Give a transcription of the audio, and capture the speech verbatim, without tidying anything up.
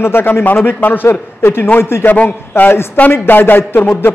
স্বাধীনতাকামী মানবিক মানুষের এটি নৈতিক এবং ইসলামিক দায় দায়িত্বের মধ্যে।